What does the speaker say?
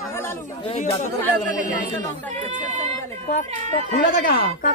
खुला था कहाँ?